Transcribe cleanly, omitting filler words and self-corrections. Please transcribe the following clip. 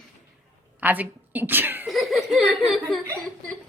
아직.